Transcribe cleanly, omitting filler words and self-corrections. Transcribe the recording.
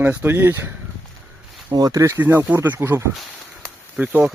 Не стоїть. О, трішки зняв курточку, щоб підсохла.